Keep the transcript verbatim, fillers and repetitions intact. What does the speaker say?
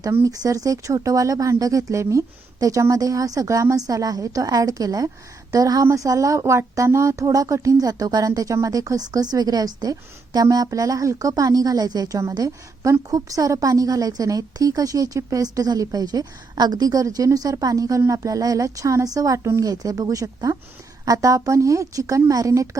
तर मिक्सरचं एक छोटंवालं भांडं घेतलं आहे मी, त्याच्यामध्ये हा सगळा मसाला आहे तो ॲड केला आहे. तर हा मसाला वाटताना थोडा कठीण जातो, कारण त्याच्यामध्ये खसखस वगैरे असते, त्यामुळे आपल्याला हलकं पाणी घालायचं याच्यामध्ये, पण खूप सारं पाणी घालायचं नाही. ठीक अशी याची पेस्ट झाली पाहिजे. अगदी गरजेनुसार पाणी घालून आपल्याला याला छान असं वाटून घ्यायचं आहे. बघू शकता, आता आपण हे चिकन मॅरिनेट.